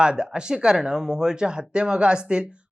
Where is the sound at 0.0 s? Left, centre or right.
Centre.